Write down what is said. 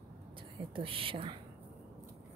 So, ito siya.